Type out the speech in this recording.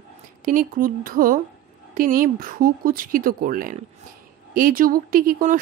তিনি ভ্রু কুঁচকিত করলেন। এই যুবকটি কি কোনো